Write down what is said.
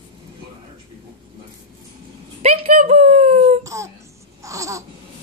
Peekaboo!